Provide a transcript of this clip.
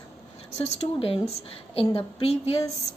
So students, in the previous